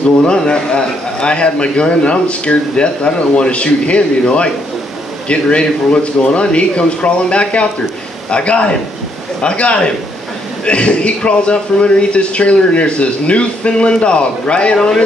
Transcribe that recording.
Going on? I had my gun and I'm scared to death. I don't want to shoot him, you know. I get ready for what's going on. And he comes crawling back out there. I got him. I got him. He crawls out from underneath his trailer and there's this Newfoundland dog right on his